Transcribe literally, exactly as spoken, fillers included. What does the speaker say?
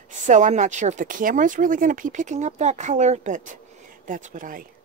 So I'm not sure if the camera's really gonna be picking up that color, but that's what I